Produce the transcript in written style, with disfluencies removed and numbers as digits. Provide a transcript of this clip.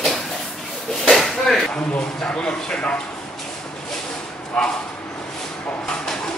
哎，假动作片刀啊。好。